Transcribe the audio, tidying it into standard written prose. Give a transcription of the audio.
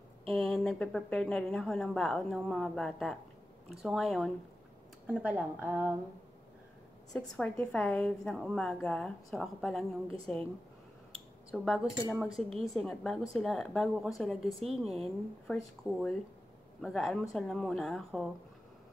And nagpe-prepare na rin ako ng baon ng mga bata. So ngayon, ano pa lang, 6:45 ng umaga. So ako pa lang yung gising. So bago sila magsigising at bago ko sila gisingin for school, mag-aalmusal na muna ako.